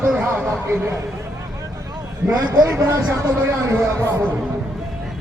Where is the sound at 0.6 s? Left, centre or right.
Right.